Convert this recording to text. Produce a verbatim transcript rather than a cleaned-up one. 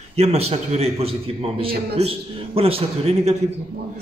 يا اما saturé positivement B sept plus ولا saturé négativement.